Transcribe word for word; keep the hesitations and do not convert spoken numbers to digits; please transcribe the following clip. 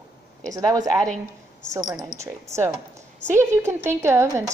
Okay, so that was adding silver nitrate. So see if you can think of and